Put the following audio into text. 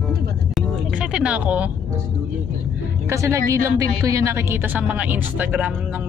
Excited na ako. Kasi lagi lang din ko yung nakikita sa mga Instagram ng